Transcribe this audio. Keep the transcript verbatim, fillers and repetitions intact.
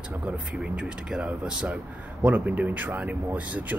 And I've got a few injuries to get over, so what I've been doing training wise is adjusting.